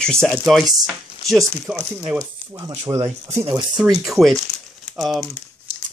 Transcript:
Extra set of dice, just because I think they were, how much were they? I think they were £3.